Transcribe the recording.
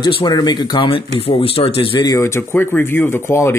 Just wanted to make a comment before we start this video. It's a quick review of the quality.